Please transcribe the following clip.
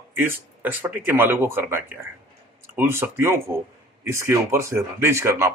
इस स्फटिक के माले को करना क्या है, उन शक्तियों को इसके ऊपर से रिलीज करना।